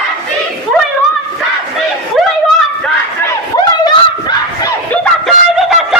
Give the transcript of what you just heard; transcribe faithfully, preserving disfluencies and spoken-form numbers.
We want justice. We want justice. We want justice. বিচার চাই, বিচার।